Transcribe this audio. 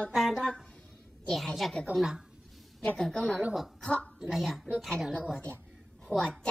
Tag nrho ces hais zaj khawv koob no, zaj khawv koob no lub huam khob los yog lub title lawv ua tias huam.